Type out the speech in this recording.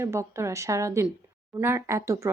ভক্তরা সারাদিন ওনার এত।